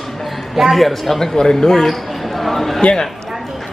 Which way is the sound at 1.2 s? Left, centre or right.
Left.